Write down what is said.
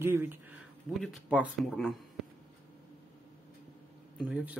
9 будет пасмурно. Но я все